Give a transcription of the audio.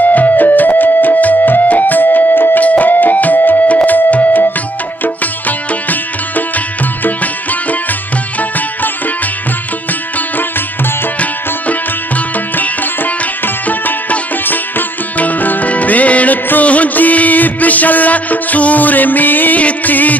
भेण तुंहिंजी बि शल सूरमी थी।